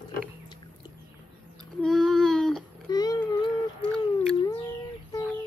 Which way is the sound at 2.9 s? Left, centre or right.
Centre.